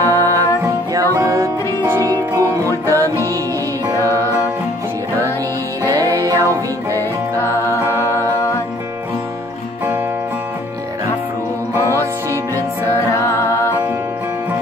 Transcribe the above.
I-au îngrijit cu multă milă și rănile i-au vindecat. Era frumos și blând săracul.